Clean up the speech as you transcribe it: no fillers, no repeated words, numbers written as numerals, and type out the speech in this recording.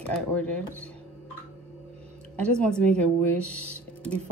I ordered. I just want to make a wish before.